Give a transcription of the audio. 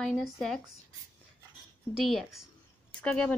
Minus x dx। इसका क्या?